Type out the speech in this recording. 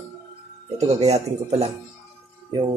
Ito gagayatin ko pa lang. Yung